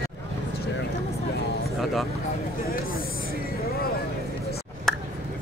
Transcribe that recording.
Da, da.